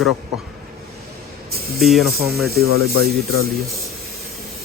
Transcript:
Group D informative والے by the trolley آ۔